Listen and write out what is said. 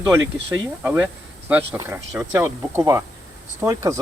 Недоліки ще є, але значно краще. Оця от бокова стойка.